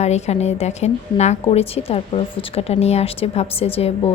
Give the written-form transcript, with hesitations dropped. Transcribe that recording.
আর এখানে দেখেন না করেছি, তারপরে ফুচকাটা নিয়ে আসছে, ভাবছে যে বউ।